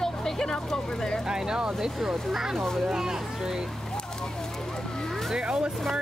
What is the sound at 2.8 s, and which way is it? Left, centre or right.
Speech, centre.